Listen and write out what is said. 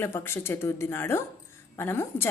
శుక్లపక్ష చతుర్థి నాడు మనము.